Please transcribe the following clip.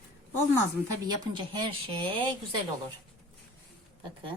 Olmaz mı? Tabii yapınca her şey güzel olur. Bakın.